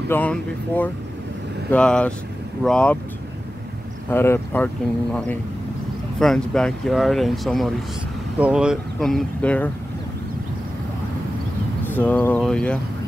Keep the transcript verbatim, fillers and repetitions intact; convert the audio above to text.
Done before. Got robbed. Had it parked in my friend's backyard and somebody stole it from there. So yeah.